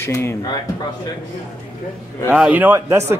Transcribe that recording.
Shame. All right, cross checks. You know what? That's the